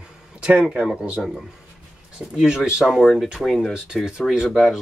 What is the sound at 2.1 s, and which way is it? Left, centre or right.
Speech, centre.